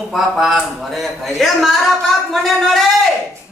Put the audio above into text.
પાપ આ મરે કરી. એ મારા પાપ મને નડે.